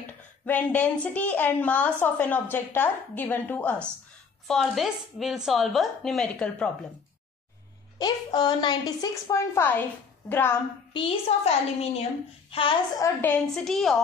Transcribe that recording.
When density and mass of an object are given to us. For this, we'll solve a numerical problem. If a 96.5 gram piece of aluminium has a density of